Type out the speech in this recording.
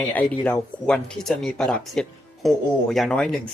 ID เราควรที่จะมีประดับเซตโฮโออย่างน้อย1